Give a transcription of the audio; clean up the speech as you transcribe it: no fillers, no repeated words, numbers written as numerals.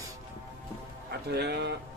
Ada yang.